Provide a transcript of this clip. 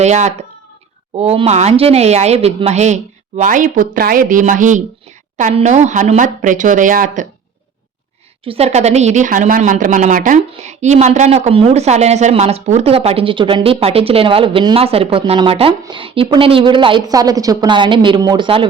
ప్రచోదయాత్. ఓం ఆంజనేయాయ విద్మహే వాయుపుత్రాయ ధీమహి తన్నో హనుమత్ ప్రచోదయాత్. చూసారు కదండి, ఇది హనుమాన్ మంత్రం అన్నమాట. ఈ మంత్రాన్ని ఒక 3 సార్లు అయినా సరే మనస్ఫూర్తిగా పఠించి చూడండి. పఠించలేని వాళ్ళు విన్నా సరిపోతుంది అనమాట. ఇప్పుడు నేను ఈ వీడియోలో 5 సార్లు అయితే చెప్పున్నానండి. మీరు 3 సార్లు.